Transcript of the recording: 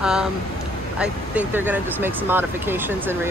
I think they're going to just make some modifications and